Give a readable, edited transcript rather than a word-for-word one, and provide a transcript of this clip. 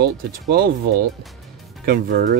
Volt to 12 volt converter.